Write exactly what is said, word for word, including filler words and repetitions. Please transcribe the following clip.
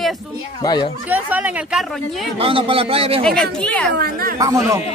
Vaya. Yo sola en el carro, ñe. Vámonos para la playa, viejo. En el Kia. Vámonos.